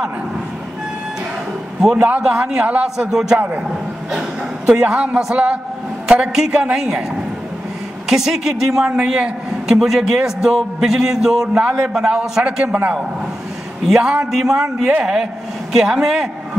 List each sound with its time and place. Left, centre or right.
1.8 s a man's voice: centre
3.0 s a man's voice: centre
3.3 s a man's voice: right
4.6 s a man's voice: centre
13.8 s a man's voice: centre